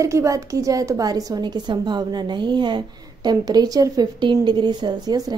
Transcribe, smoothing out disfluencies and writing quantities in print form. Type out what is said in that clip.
की बात की जाए तो बारिश होने की संभावना नहीं है। Temperature 15 degree Celsius.